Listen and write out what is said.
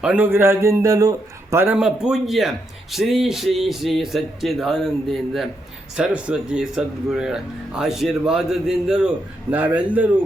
ಅನುಗ್ರಹದಿಂದಲೂ ಪರಮ ಪೂಜ್ಯ ಶ್ರೀ ಶ್ರೀ ಶ್ರೀ ಸಚ್ಚಿದಾನಂದೇಂದ್ರ ಸರಸ್ವತಿ ಸದ್ಗುರುಗಳ ಆಶೀರ್ವಾದದಿಂದಲೂ ನಾವೆಲ್ಲರೂ.